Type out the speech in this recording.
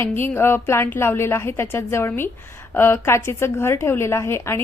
Hanging plant लावलेला आहे, त्याच्यात जवळ मी काचेचं घर ठेवलेलं आहे आणि.